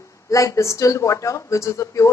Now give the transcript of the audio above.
Like distilled water, which is a pure